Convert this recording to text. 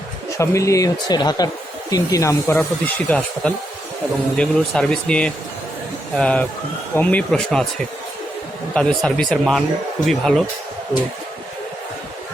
সব মিলিয়েই হচ্ছে ঢাকার তিনটি নাম করা প্রতিষ্ঠিত হাসপাতাল এবং যেগুলোর সার্ভিস নিয়ে খুব কমই প্রশ্ন আছে। তাদের সার্ভিসের মান খুবই ভালো। তো।